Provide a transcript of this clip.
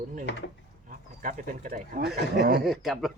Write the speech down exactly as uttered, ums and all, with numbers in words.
ศูนย์หนึ่งเอาให้กลับไปเป็นกระไดครับ กลับ